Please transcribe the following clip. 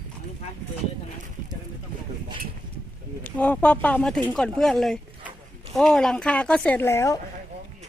โอ้พ่อเปามาถึงก่อนเพื่อนเลย โอ้หลังคาก็เสร็จแล้ว